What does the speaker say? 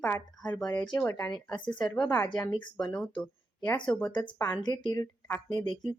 पात, हरभऱ्याचे वाटाणे असे सर्व भाज्या मिक्स बनवतो. यासोबतच पांढरे तीळ टाकणे देखील.